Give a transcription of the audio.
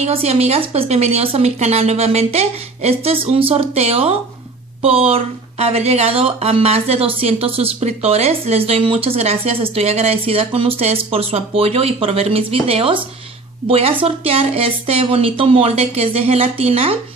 Amigos y amigas, pues bienvenidos a mi canal nuevamente. Este es un sorteo por haber llegado a más de 200 suscriptores. Les doy muchas gracias, estoy agradecida con ustedes por su apoyo y por ver mis videos. Voy a sortear este bonito molde que es de gelatina.